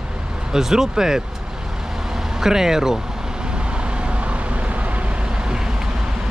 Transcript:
Îți rupe creierul.